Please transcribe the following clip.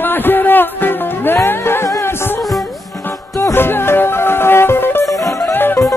Μαχαιρώνες το χαρό.